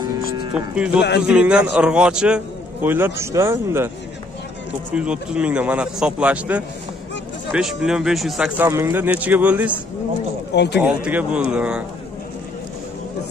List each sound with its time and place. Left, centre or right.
0.5 s a man's voice: centre
4.9 s a man's voice: centre
10.5 s speech: left
10.8 s a man's voice: centre